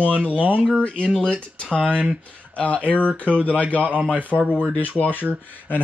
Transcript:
One longer inlet time error code that I got on my Farberware dishwasher and